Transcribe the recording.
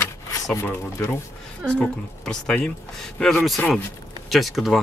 С собой его беру. Сколько мы простоим. Ну, я думаю, все равно часика два.